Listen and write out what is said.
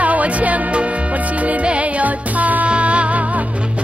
我牵挂，我心里没有他。